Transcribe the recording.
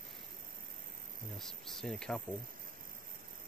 I've seen a couple.